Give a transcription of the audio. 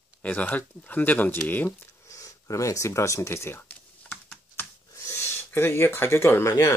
에서 한다든지 그러면 XB로 하시면 되세요. 그래서 이게 가격이 얼마냐?